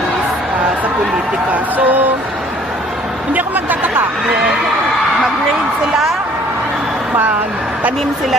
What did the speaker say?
Sa politika. So, hindi ako magtataka kung mag-raid sila, magtanim sila.